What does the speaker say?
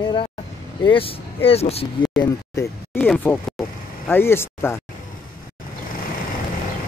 Es lo siguiente. Y en foco. Ahí está.